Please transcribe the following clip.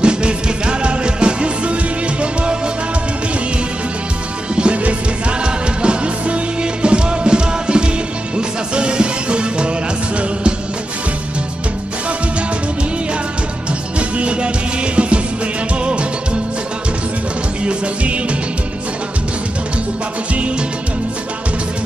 Pesquisar a letra e o swing tomou conta de mim. Pesquisar a letra e o swing tomou conta de mim. Pulsação do coração, toque de harmonia, dentro da minha nosso tem amor. E o Zezinho, o Papudinho.